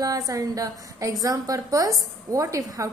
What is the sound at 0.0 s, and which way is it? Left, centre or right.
A woman's voice, right.